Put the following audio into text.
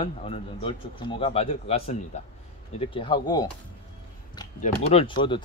어느 정도 널쭉 규모가 맞을 것 같습니다. 이렇게 하고 이제 물을 줘도.